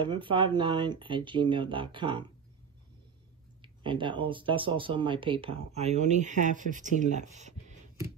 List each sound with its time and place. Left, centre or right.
0.0 s speech: centre
3.6 s speech: centre